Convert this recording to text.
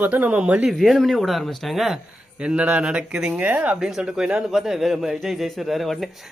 பார்த்தா நம்ம மல்லி வேணும்னே விட ஆரம்பிச்சிட்டாங்க. என்னடா நடக்குதுங்க அப்படின்னு சொல்லிட்டு கொஞ்ச நேரம் பார்த்தா விஜய் ஜெயிச்சிடுறாரு. உடனே.